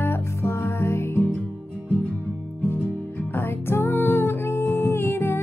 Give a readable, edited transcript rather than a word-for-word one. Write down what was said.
Fly. I don't need.